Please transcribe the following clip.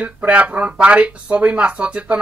पर्यावरण बारे सबैमा सचेतना।